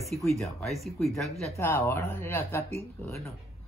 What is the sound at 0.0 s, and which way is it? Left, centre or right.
Speech, centre.